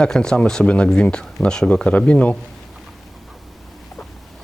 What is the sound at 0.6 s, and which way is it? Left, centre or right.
Speech, centre.